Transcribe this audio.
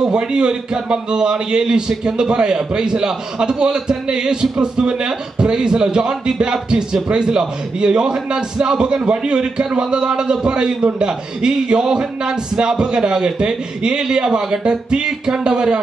വഴിയൊരുക്കാൻ വന്നതാണ് ഏലീശയ്ക്ക് എന്ന് പറയാം. Praise the Lord. അതുപോലെ തന്നെ യേശു ക്രിസ്തുവിന്, praise the Lord, John the Baptist, praise the Lord, യോഹന്നാൻ സ്നാപകൻ വഴിയൊരുക്കാൻ വന്നതാണെന്ന് പറയുന്നുണ്ട്. ഈ യോഹന്നാൻ സ്നാപകനാകട്ടെ ഏലിയാവാകട്ടെ തീ കണ്ടവരാണ്.